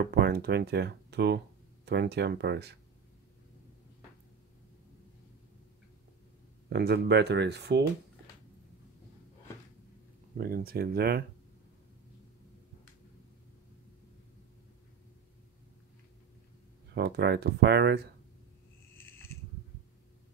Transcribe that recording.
0.22 20 amperes. And that battery is full. We can see it there. So I'll try to fire it.